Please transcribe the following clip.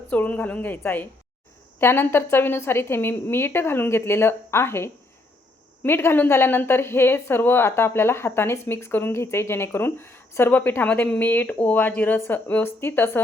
चोळून घालून घ्यायचं आहे. त्यानंतर चवीनुसार इथे मी मीठ घालून घेतलेलं आहे. मीठ घालून झाल्यानंतर हे सर्व आता आपल्याला हातानेच मिक्स करून घ्यायचं आहे, जेणेकरून सर्व पिठामध्ये मीठ, ओवा, जिरं व्यवस्थित असं.